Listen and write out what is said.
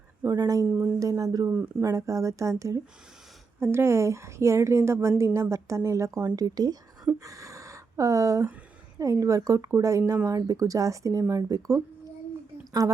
ನೋಡೋಣ ಇನ್ನು ಮುಂದೇನಾದರೂ ಮಾಡೋಕ್ಕಾಗತ್ತಾ ಅಂಥೇಳಿ. ಅಂದರೆ 2ರಿಂದ 1 ಇನ್ನೂ ಬರ್ತಾನೆ ಇಲ್ಲ quantity. And workout ಕೂಡ ಇನ್ನೂ ಮಾಡಬೇಕು, ಜಾಸ್ತಿನೇ ಮಾಡಬೇಕು. ಆವಾಗ.